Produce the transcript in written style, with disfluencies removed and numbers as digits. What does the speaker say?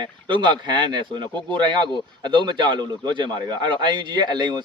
သုံးခါခံရတယ်ဆိုရင်တော့ကိုကိုတိုင်ကကိုအသုံးမကျလို့လို့ပြောချင်ပါတယ်ဗျ။အဲ့တော့ NUG ရဲ့အလိမ်ကို